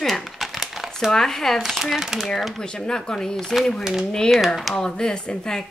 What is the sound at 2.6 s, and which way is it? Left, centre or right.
A woman's voice, centre.